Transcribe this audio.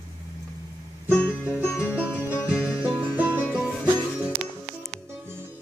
(no speech)